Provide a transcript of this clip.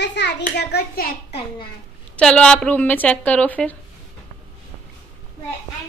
सारी जगह चेक करना है। चलो आप रूम में चेक करो फिर।